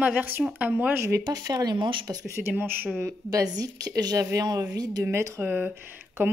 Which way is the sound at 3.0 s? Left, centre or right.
Right.